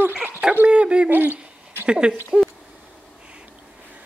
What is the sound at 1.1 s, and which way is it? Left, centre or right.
Owl, right.